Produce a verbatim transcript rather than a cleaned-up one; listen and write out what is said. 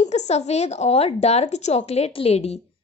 सफ़ेद और dark chocolate lady.